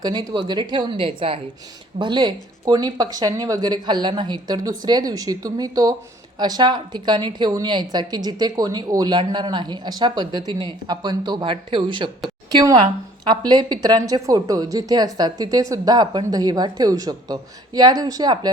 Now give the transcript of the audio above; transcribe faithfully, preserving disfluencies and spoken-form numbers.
कणीत वगैरे ठेवून द्यायचा आहे. भले कोणी पक्ष्यांनी वगैरे खाल्ला नाही तर दुसऱ्या दिवशी तुम्ही तो अशा ठिकाणी ठेवून यायचा की जिथे कोणी ओलांडणार नाही, अशा पद्धतीने आपण तो भात ठेवू शकतो. किंवा आपले पितरांचे फोटो जिथे असतात तिथे सुद्धा आपण दहीभात ठेवू शकतो. या दिवशी आपल्याला.